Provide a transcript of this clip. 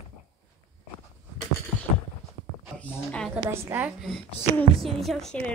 Arkadaşlar, şimdi sizi çok seviyorum.